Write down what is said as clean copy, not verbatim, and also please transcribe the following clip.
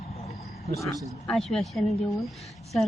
आश्वासन देऊन.